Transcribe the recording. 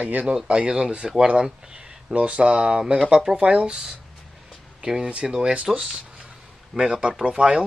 Ahí es donde se guardan los Megapart Profiles, que vienen siendo estos Megapart Profile.